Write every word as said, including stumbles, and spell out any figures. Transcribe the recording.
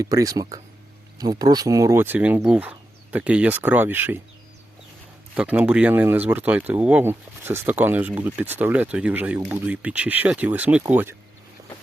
Присмак. Ну, в прошлому році він був такий яскравіший. Так, на бур'яни не звертайте увагу. Це стакани ось буду підставляти, тоді вже його буду і підчищати, і висмикувати.